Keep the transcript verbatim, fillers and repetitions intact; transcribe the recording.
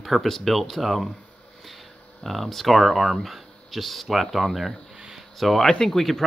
Purpose-built um, um, SCAR arm just slapped on there. So I think we could probably